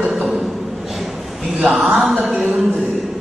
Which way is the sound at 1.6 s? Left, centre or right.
Centre.